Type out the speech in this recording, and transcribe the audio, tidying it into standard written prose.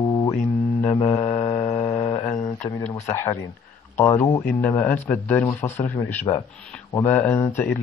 إنما أنت من المسحرين. قالوا إنما أنت مدان منفصل في الإشباع، وما أنت إلا.